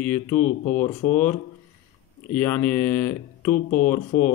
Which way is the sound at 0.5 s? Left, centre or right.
Left.